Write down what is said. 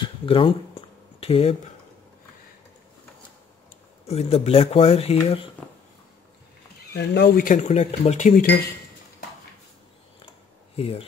Ground tape with the black wire here, and now we can connect multimeter here.